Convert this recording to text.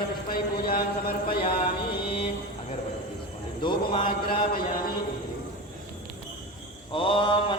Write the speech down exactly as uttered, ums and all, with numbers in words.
పుష్పై పూజాం సమర్పయామి. అగరబత్తి తీసుకోండి. ధూపమాగ్రాపయామి. ఓం.